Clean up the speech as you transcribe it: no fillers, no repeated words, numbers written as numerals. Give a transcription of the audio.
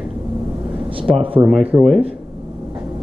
Spot for a microwave.